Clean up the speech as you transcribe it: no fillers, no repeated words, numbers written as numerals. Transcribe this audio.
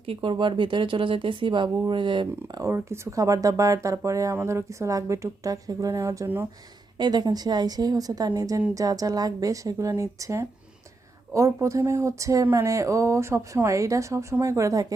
কি করবো, আর ভিতরে চলে যাইতেছি। বাবুর ওর কিছু খাবার দাবার, তারপরে আমাদেরও কিছু লাগবে টুকটাক, সেগুলো নেওয়ার জন্য। এই দেখেন সে আইসেই হচ্ছে তার নিজের যা যা লাগবে সেগুলো নিচ্ছে। ওর প্রথমে হচ্ছে মানে ও সব সময় এটা সব সময় করে থাকে।